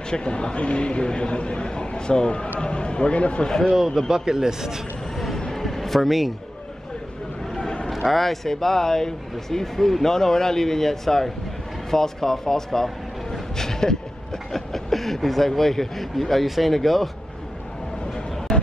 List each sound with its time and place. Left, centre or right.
0.1 s a man's voice: centre
3.7 s speech: centre
5.1 s vehicle: centre
5.4 s music: centre
7.5 s vehicle: centre
7.9 s speech: centre